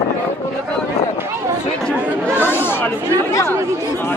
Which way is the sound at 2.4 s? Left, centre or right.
Left.